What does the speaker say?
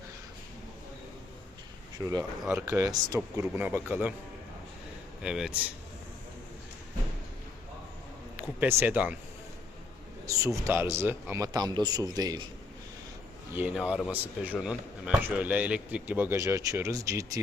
Şöyle arkaya stop grubuna bakalım. Evet. Kupe sedan. SUV tarzı ama tam da SUV değil. Yeni arması Peugeot'un. Hemen şöyle elektrikli bagajı açıyoruz. GT.